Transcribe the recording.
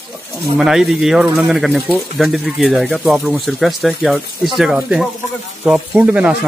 मनाही दी गई है और उल्लंघन करने को दंडित भी किया जाएगा। तो आप लोगों से रिक्वेस्ट है कि आप इस जगह आते हैं तो आप कुंड में ना स्नान।